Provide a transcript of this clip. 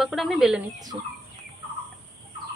করে আমি বেলে নিচ্ছি।